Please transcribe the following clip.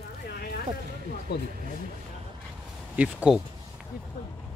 इसको दिखता है। इफको।